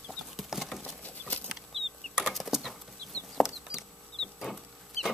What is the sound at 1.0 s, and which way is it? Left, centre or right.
Chicken, left.